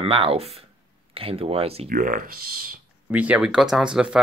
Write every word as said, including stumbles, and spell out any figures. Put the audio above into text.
Mouth came the words, Yes. We, yeah, we got down to the first.